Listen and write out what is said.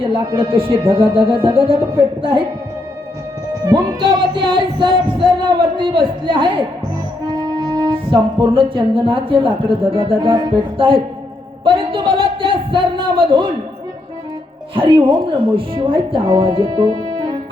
लाकडं कसे धगा धगा धगा धगा पेटत आहेत. भूमकावती आई साहेब सरणावरती बसले आहेत. संपूर्ण चंदनाचे लाकडं धगा धगा पेटत आहेत, परंतु मला त्या सरणामधून हरिओम नमो शिवायचा आवाज येतो.